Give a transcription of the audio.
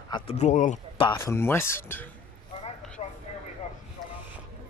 At the Royal Bath and West.